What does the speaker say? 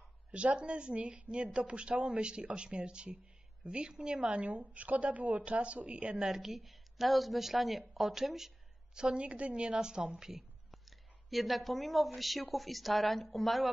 Żadne z nich nie dopuszczało myśli o śmierci. W ich mniemaniu szkoda było czasu i energii na rozmyślanie o czymś, co nigdy nie nastąpi. Jednak pomimo wysiłków i starań umarła.